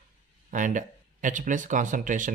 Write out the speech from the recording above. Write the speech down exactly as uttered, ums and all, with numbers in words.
And H plus concentration.